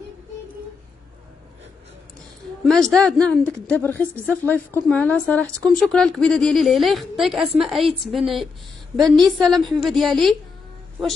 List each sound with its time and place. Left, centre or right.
2.6 s a woman's voice: centre